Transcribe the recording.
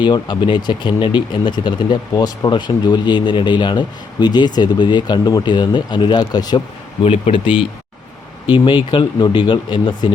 Leon അഭിനയിച്ച Kennedy എന്ന ചിത്രത്തിന്റെ പോസ്റ്റ് പ്രൊഡക്ഷൻ ജോലി ചെയ്യുന്നതിനിടയിലാണ് വിജയ് സേതുപതിയെ കണ്ടുമുട്ടിയതെന്ന് അനുരാഗ് കശ്യപ് വെളിപ്പെടുത്തി. ഇമൈകൾ നൊടികൾ എന്ന.